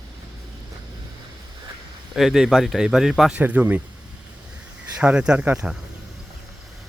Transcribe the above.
এই যে এই বাড়িটা, এই বাড়ির পাশের জমি 4.5 কাঠা।